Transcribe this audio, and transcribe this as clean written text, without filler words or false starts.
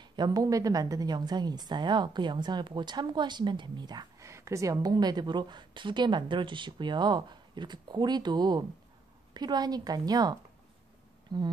연봉 매듭 만드는 영상이 있어요. 그 영상을 보고 참고하시면 됩니다. 그래서 연봉 매듭으로 두 개 만들어 주시고요. 이렇게 고리도 필요하니까요.